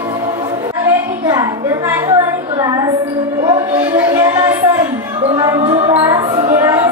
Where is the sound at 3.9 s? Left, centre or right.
Centre.